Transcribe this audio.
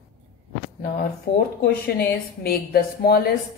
Now our fourth question is, make the smallest